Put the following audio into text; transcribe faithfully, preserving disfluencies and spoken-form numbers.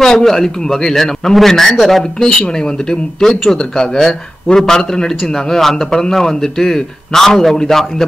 வாழ்வு அளிக்கும் வகையில நம்முடைய நயன்தாரா விக்னேஷ் சிவனை வந்துட்டு தேற்றுவதற்காக ஒரு படத்துல நடிச்சிருந்தாங்க. அந்த படம் தான் வந்துட்டு நானும் ரவுடி தான். இந்த